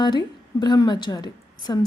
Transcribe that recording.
ಬ್ರಹ್ಮಚಾರಿ.